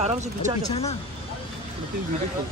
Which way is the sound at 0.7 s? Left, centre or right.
Centre.